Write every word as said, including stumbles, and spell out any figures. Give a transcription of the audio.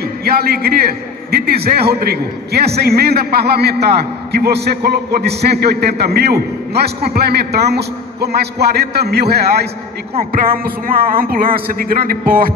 E a alegria de dizer, Rodrigo, que essa emenda parlamentar que você colocou de cento e oitenta mil, nós complementamos com mais quarenta mil reais e compramos uma ambulância de grande porte.